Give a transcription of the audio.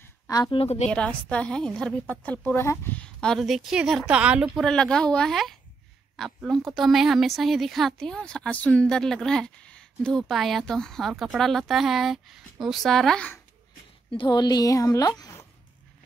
आप लोग रास्ता है, इधर भी पत्थर पूरा है। और देखिए इधर तो आलू पूरा लगा हुआ है। आप लोगों को तो मैं हमेशा ही दिखाती हूँ। आज सुंदर लग रहा है धूप आया तो। और कपड़ा लता है वो सारा धो लिए हम लोग।